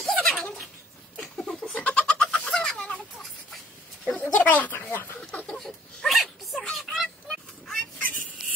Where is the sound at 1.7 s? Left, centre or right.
Left.